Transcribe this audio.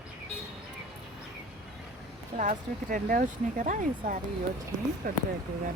Last week రెండే వచ్చినాయి కదా, ఈసారి వచ్చినాయి కొంచెం ఎక్కువగా.